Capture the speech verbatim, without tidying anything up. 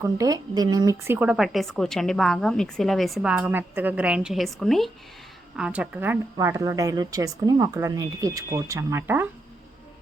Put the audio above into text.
కుంటే దీన్ని మిక్సీ కూడా పట్టేసుకోవచ్చండి. బాగా మిక్సీలో వేసి బాగా మెత్తగా గ్రైండ్ చేసుకుని చక్కగా వాటర్లో డైల్యూట్ చేసుకుని మొక్కలన్నింటికి ఇచ్చుకోవచ్చు అనమాట.